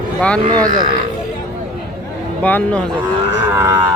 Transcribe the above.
52,000, 52,000।